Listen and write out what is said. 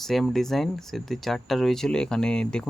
Same design, সেতে চারটা রয়েছিল। এখানে দেখুন।